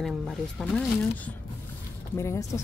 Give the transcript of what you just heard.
Tienen varios tamaños. Miren estos.